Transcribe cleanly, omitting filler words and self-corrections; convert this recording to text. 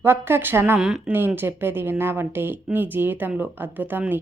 ఒక్క క్షణం నేను చెప్పేది విన్నావంటే నీ జీవితంలో అద్భుతం.